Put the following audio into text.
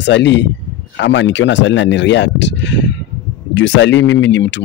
Sali ama nikiona Sali na ni react juu Sali mimi ni mtu.